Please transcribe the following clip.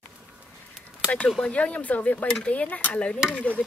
សាច់ជ្រូករបស់យើងខ្ញុំស្រូវវា3នាទីណាឥឡូវនេះខ្ញុំយកវា។